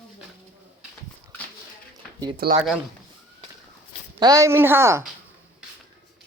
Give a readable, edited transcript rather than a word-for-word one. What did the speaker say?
এটা লাগানো। এই মিনহা।